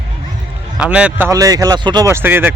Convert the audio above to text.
আপনি তাহলে এই খেলা ছোট বয়স থেকেই।